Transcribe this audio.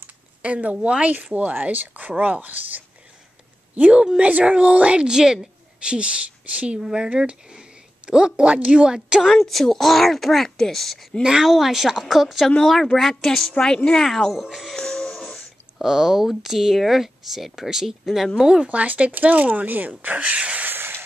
And the wife was cross. "You miserable engine," she murmured. "Look what you have done to our breakfast. Now I shall cook some more breakfast right now." "Oh dear," said Percy, and then more plastic fell on him.